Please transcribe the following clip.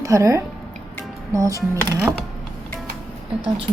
파를 넣어줍니다. 일단.